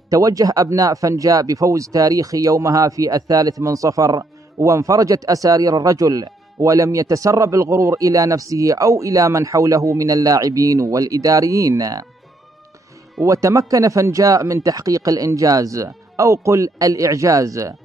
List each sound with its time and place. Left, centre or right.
0.1 s speech: right
13.2 s speech: right